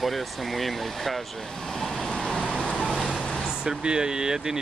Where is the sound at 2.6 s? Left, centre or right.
Left.